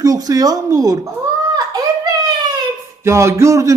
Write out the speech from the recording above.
Yoksa Yağmur? Oo evet. Ya gördün.